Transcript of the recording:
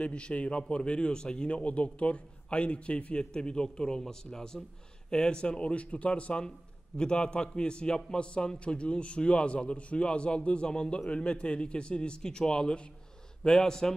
Bir şey rapor veriyorsa yine o doktor aynı keyfiyette bir doktor olması lazım. Eğer sen oruç tutarsan, gıda takviyesi yapmazsan çocuğun suyu azalır. Suyu azaldığı zaman da ölme tehlikesi riski çoğalır. Veya sen